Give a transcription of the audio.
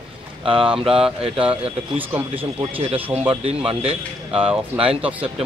আমরা এটা একটা কুইজ কম্পিটিশন করছি। এটা সোমবার দিন, Monday of 9th of September.